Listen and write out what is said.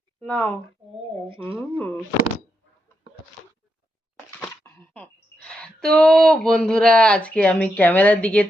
নাও। তো বন্ধুরা, আজকে আমি ক্যামেরার দিকে।